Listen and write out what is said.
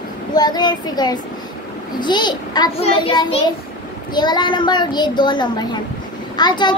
Wagon and figures. ये आपको मिल रहा है ये वाला नंबर और ये 2 नंबर है। आप चाहें।